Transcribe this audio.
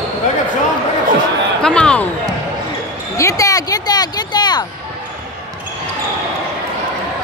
Back up, Sean. Back up, Sean. Come on. Get there, get there, get there.